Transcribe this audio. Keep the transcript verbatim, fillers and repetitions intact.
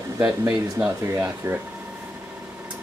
That mate is not very accurate.